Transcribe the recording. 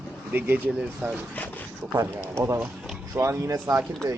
Bir de geceleri servis çok yani. Tabii o da var. Şu an yine sakin de.